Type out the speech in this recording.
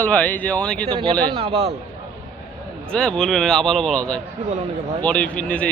ভাই, এই যে অনেকেই তো বলে না আবাল, যে বলবেন আবালও বলা যায়। কি বলে অনেকে ভাই? Body fitness.